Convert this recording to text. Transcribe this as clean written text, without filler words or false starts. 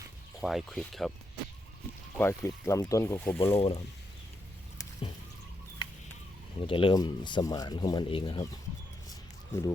ควายขวิดครับ ควายขวิดลำต้นโคโคโบโลนะครับ มันก็จะเริ่มสมานของมันเองนะครับ ดู